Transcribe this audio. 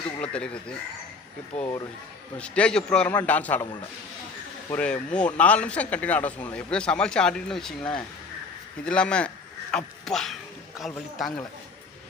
உள்ளே தெரியுது. இப்போது ஒரு ஸ்டேஜ் ப்ரோக்ராம்னா டான்ஸ் ஆட முடியல. ஒரு 4 நிமிஷம் கண்டினியூ ஆட முடியல. எப்படியோ சமாளித்து ஆடிட்டுன்னு வச்சிங்களேன். இது இல்லாமல் அப்பா கால் வலி தாங்கலை.